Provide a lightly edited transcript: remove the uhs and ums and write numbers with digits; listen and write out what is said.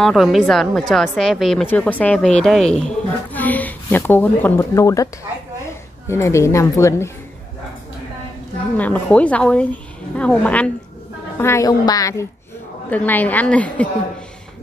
Rồi bây giờ nó mà chờ xe về mà chưa có xe về đây. Nhà cô vẫn còn một nô đất thế này để làm vườn đây. Làm là khối rau đấy, hồ mà ăn. Có hai ông bà thì từng này thì ăn này.